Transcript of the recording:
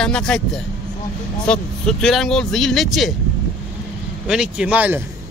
Qaytdi. To'ramga oldi. Yil nechi? 12, mayli.